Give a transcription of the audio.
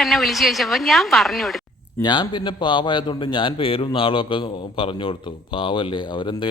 എന്നെ വിളിച്ചു ചോദിച്ചപ്പോൾ ഞാൻ പറഞ്ഞു കൊടുത്തു. ഞാൻ പിന്നെ പാവമായതുകൊണ്ട് ഞാൻ പേരും നാളും ഒക്കെ പറഞ്ഞു കൊടുത്തു. പാവല്ലേ, അവരെന്തെങ്കിലും.